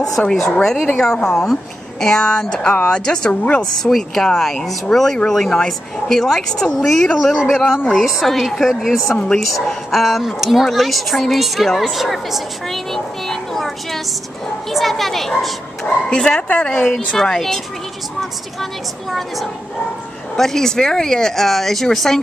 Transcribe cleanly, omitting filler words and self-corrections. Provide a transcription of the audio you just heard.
So he's ready to go home, and just a real sweet guy. He's really, really nice. He likes to lead a little bit on leash, so he could use some leash, more leash training skills. I'm not sure if it's a training thing or just he's at that age. He's at that age, right. He's at that age where he just wants to kind of explore on his own. But he's very, as you were saying,